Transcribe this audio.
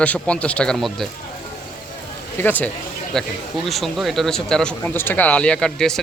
1350 টাকার মধ্যে, ঠিক আছে? দেখেন খুবই সুন্দর, এটা রয়েছে 1350 টাকা। আর আলিয়া কাট ড্রেসের।